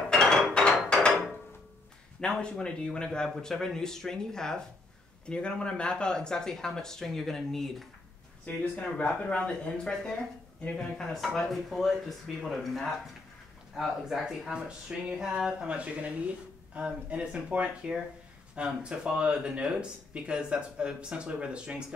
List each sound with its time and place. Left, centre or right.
0.1 s hammer: centre
2.1 s speech: centre
8.5 s speech: centre